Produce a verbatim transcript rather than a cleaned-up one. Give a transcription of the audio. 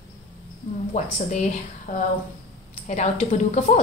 What? So they uh, head out to Paducah Falls.